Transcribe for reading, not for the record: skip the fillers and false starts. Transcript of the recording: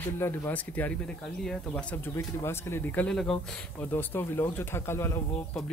अल्हम्दुलिल्लाह नमाज़ की तैयारी मैंने कर ली है, तो बस अब जुम्मे की नमाज़ के लिए निकलने लगा हूँ। और दोस्तों व्लॉग जो था कल वाला वो पब्लिक।